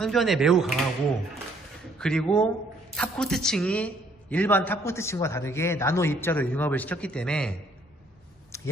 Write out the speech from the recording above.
항변에 매우 강하고, 그리고 탑코트층이 일반 탑코트층과 다르게 나노 입자로 융합을 시켰기 때문에.